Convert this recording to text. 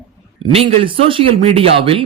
நீங்கள் சோசியல் மீடியாவில்.